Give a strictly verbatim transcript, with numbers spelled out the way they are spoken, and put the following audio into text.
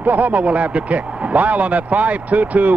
Oklahoma will have to kick. Lyle on that five two two.